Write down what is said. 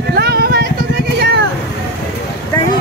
लाओ।